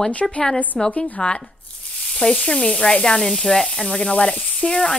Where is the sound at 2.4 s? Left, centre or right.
Left.